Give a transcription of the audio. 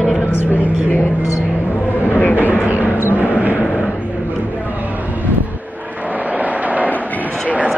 And it looks really cute. Very, very cute. Show you guys.